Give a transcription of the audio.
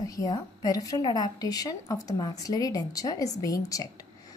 Here, peripheral adaptation of the maxillary denture is being checked.